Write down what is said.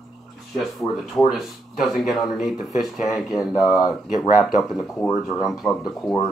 It's just for the tortoise doesn't get underneath the fish tank and get wrapped up in the cords or unplug the cord.